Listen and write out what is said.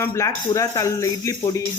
Black குராத்தால் idli பொடி.